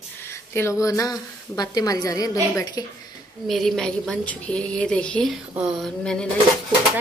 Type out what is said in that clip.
ये लोग ना बातें मारी जा रही हैं दोनों बैठ के। मेरी मैगी बन चुकी है, ये देखिए। और मैंने ना इसको पता